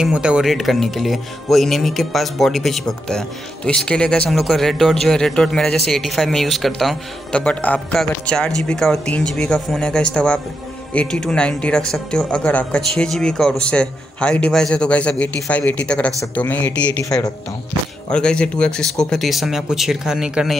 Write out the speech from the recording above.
होता है वो रेड करने के लिए, वो इनेमी के पास बॉडी पे चिपकता है। तो इसके लिए गाइस हम लोग का रेड डॉट जो है, रेड डॉट मेरा जैसे 85 में यूज़ करता हूँ तो, बट आपका अगर 4 GB का और 3 GB का फ़ोन है गाइस तब आप 80 to 90 रख सकते हो। अगर आपका 6 GB का और उससे हाई डिवाइस है तो गाइस आप 85 80 तक रख सकते हो। मैं 80 85 रखता हूँ। और गाइस ये 2x scope है तो इस समय आपको छेड़छाड़ नहीं करना।